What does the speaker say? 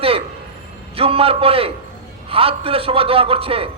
জুম্মার পরে হাত তুলে সবাই দোয়া করছে।